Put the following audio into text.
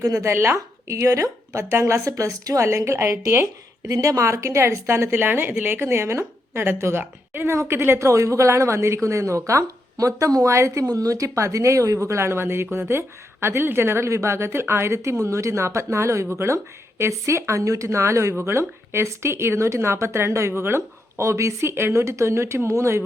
ക്കുന്നതല്ല. ഈ ഒരു 10-ാം ക്ലാസ്, +2 അല്ലെങ്കിൽ ITI, ഇതിന്റെ മാർക്കിന്റെ അടിസ്ഥാനത്തിലാണ് ഇതിലേക്ക് നിയമനം നടത്തുക. ഇനി നമുക്കിതിൽ എത്ര ഒഴിവുകളാണ് വന്നിരിക്കുന്നത് നോക്കാം. മൊത്തം 3317 ഒഴിവുകളാണ് വന്നിരിക്കുന്നത്. അതിൽ ജനറൽ വിഭാഗത്തിൽ 1344 ഒഴിവുകളും SC 504 ഒഴിവുകളും ST 242 ഒഴിവുകളും OBC 893 ഒഴിവുകളും.